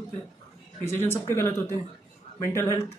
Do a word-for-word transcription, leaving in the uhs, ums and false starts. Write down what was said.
Decision सबके गलत होते हैं। Mental health.